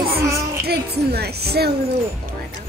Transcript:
Spitting myself the water.